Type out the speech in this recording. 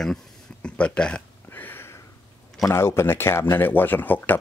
But when I opened the cabinet, it wasn't hooked up.